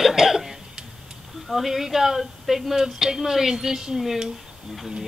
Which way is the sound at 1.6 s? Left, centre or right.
Centre.